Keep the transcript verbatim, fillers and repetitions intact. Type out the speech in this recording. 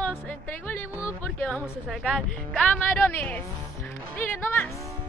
Entre Golemú porque vamos a sacar camarones. Miren nomás.